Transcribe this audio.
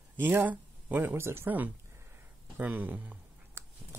Yeah. Where's it from? From.